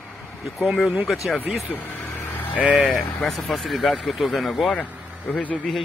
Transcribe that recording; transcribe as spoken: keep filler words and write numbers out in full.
E como eu nunca tinha visto, é, com essa facilidade que eu estou vendo agora, eu resolvi registrar.